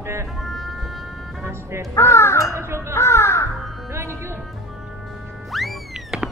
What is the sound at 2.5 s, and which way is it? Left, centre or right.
Speech, right.